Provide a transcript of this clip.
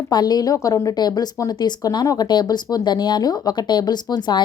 పల్లీలు ఒక 2 టేబుల్ స్పూన్లు తీసుకున్నాను. 1 టేబుల్ స్పూన్ ధనియాలు, 1 టేబుల్ స్పూన్.